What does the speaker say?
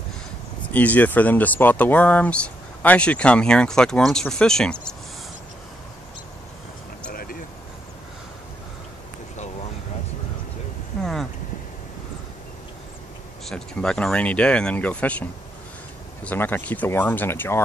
It's easier for them to spot the worms. I should come here and collect worms for fishing. Not a bad idea. There's all the long grass around too. Just have to come back on a rainy day and then go fishing. Because I'm not going to keep the worms in a jar.